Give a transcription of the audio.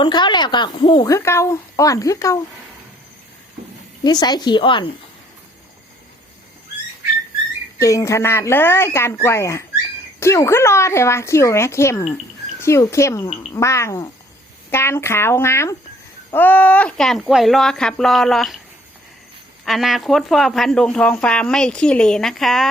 นเขาแล้วก็หูคือเก่าอ่อนคือเก่า นิสัยขี้อ่อน เก่งขนาดเลยการกล้วยอ่ะ คิ้วคือรอเถอะวะคิ้วไหมเข้มคิ้วเข้มบ้าง การขาวงาม โอ้ยการกล้วยรอครับรอรอ อนาคตพ่อพันธุ์ดงทองฟาร์มไม่ขี้เหร่นะคะ